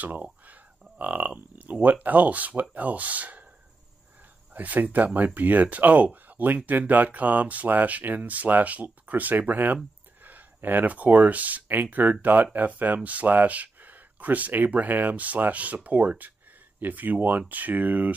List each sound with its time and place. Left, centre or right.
0.0 s speech: right
4.6 s speech: right